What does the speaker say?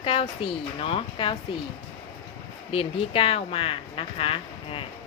94 เนาะ94 เด่นที่ 9 มานะคะ